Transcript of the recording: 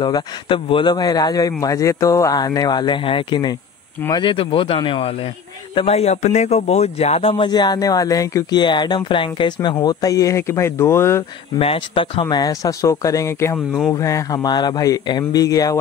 होगा। तो बोलो भाई राज भाई, मजे तो आने वाले हैं कि नहीं? मजे तो बहुत आने वाले हैं। तो भाई अपने को बहुत ज़्यादा मज़े आने वाले हैं, क्योंकि ये एडम फ्रैंक है, इसमें होता ये है कि भाई 2 मैच तक हम ऐसा शो करेंगे कि हम नूब हैं, हमारा भाई MB गया हुआ।